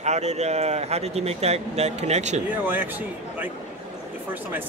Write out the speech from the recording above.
How did you make that connection? Yeah, well, actually, the first time I